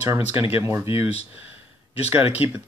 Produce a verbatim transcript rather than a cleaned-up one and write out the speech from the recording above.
Term, it's gonna get more views. You just gotta keep it.